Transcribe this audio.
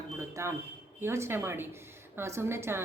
ಆಗ್ಬಿಡುತ್ತಾ? ಯೋಚನೆ ಮಾಡಿ. ಸುಮ್ಮನೆ.